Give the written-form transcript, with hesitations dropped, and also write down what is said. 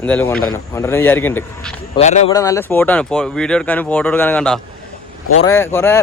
എന്തായാലും കൊണ്ടുവരണം വിചാരിക്കുന്നുണ്ട്. കാരണം ഇവിടെ നല്ല സ്പോട്ടാണ് വീഡിയോ എടുക്കാനും ഫോട്ടോ എടുക്കാനും. കണ്ടാ കുറേ കുറേ.